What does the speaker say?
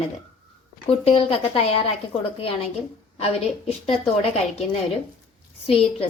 കുട്ടികൾക്കൊക്കെ തയ്യാറാക്കി കൊടുക്കുകയാണെങ്കിൽ അവർ ഇഷ്ടത്തോടെ കഴിക്കുന്ന ഒരു സ്വീറ്റ്.